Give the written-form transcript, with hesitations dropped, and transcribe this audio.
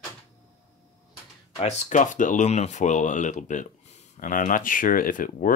I scuffed the aluminum foil a little bit, and I'm not sure if it works.